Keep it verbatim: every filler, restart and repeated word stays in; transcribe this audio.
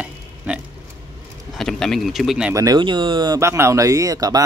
Này, hai trăm tám mươi nghìn một chiếc mic này. Và nếu như bác nào lấy cả ba.